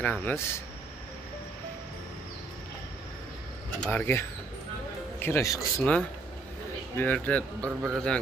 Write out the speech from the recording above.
Kiramiz. Barga kirish qismi. Bu yerda bir-biridan.